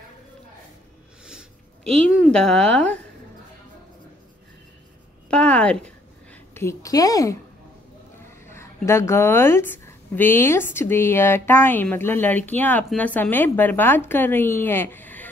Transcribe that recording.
In the park, ठीक है। The girls waste their time, मतलब लड़कियां अपना समय बर्बाद कर रही हैं।